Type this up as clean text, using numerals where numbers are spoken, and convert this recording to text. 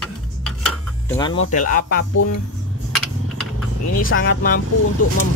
Dengan model apapun ini sangat mampu untuk.